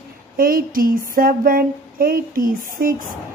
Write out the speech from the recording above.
87, 86.